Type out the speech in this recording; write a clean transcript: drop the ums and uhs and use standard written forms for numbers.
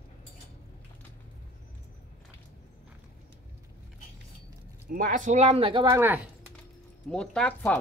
Mã số 5 này các bác này. Một tác phẩm.